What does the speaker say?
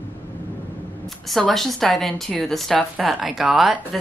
So let's just dive into the stuff that I got.